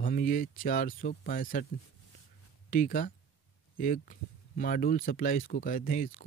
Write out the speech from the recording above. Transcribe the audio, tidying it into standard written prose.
हम ये 465 T का एक मॉड्यूल सप्लाई इसको कहते हैं, इसको।